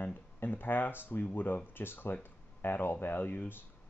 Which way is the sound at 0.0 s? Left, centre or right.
Left.